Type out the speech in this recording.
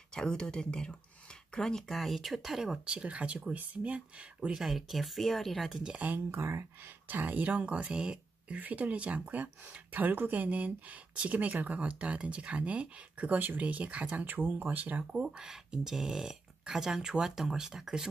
자, 의도된 대로. 그러니까 이 초탈의 법칙을 가지고 있으면 우리가 이렇게 fear이라든지 anger, 자, 이런 것에 휘둘리지 않고요. 결국에는 지금의 결과가 어떠하든지 간에 그것이 우리에게 가장 좋은 것이라고 이제 가장 좋았던 것이다. 그